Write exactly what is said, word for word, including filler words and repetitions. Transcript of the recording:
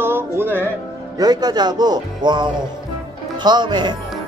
오늘 여기까지 하고, 와우, 다음에.